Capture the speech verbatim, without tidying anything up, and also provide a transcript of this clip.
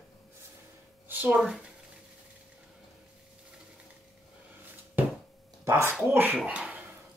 Соль. По вкусу.